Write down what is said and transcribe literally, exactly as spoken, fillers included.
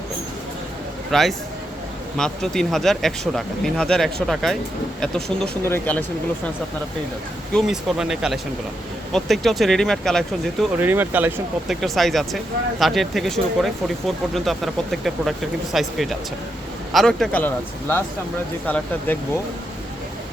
Price মাত্র তিন হাজার একশো টাকা। তিন হাজার একশো টাকায় এত সুন্দর সুন্দর এই কালেকশনগুলো ফ্রেন্ডস আপনারা পেয়ে যাচ্ছেন। কেউ মিস করবেন না এই কালেকশনগুলো। প্রত্যেকটা হচ্ছে রেডিমেড কালেকশন, যেহেতু রেডিমেড কালেকশন প্রত্যেকটা সাইজ আছে, থার্টি এইট থেকে শুরু করে ফোর্টি ফোর পর্যন্ত আপনারা প্রত্যেকটা প্রোডাক্টের কিন্তু সাইজ পেয়ে যাচ্ছেন। আরও একটা কালার আছে, লাস্ট আমরা যে কালারটা দেখবো।